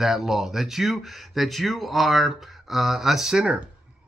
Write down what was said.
That law, that you are a sinner.